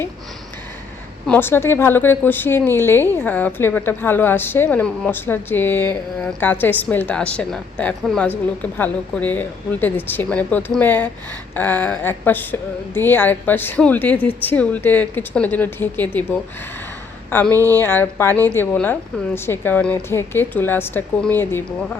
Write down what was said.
মশলাটাকে ভালো করে কষিয়ে নিলেই ফ্লেভারটা ভালো আসে, মানে মশলার যে কাঁচা স্মেলটা আসে না। তা এখন মাছগুলোকে ভালো করে উল্টে দিচ্ছি, মানে প্রথমে এক পাশ দিয়ে আরেক পাশে উল্টিয়ে দিচ্ছি, উল্টে কিছুক্ষণের জন্য ঢেকে দিব। আমি আর পানি দেব না, সে কারণে ঢেকে চুলা আঁচটা কমিয়ে দিব।